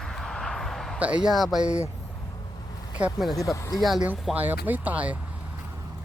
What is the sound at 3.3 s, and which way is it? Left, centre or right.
Speech, left.